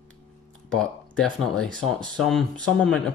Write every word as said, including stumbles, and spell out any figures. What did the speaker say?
But definitely so, some, some amount of